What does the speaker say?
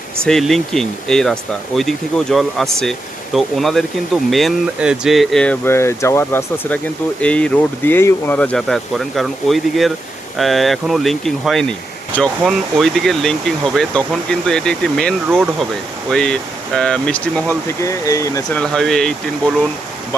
সেই লিঙ্কিং এই রাস্তা, ওই দিক থেকেও জল আসছে। তো ওনাদের কিন্তু মেন যে যাওয়ার রাস্তা সেটা কিন্তু এই রোড দিয়েই ওনারা যাতায়াত করেন, কারণ ওই দিকের এখনও লিঙ্কিং হয়নি। যখন ওই দিকের লিঙ্কিং হবে তখন কিন্তু এটি একটি মেন রোড হবে। ওই মিষ্টিমহল থেকে এই ন্যাশনাল হাইওয়ে 18 বলুন বা